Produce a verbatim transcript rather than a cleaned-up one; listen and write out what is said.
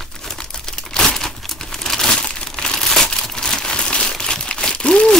Ooh.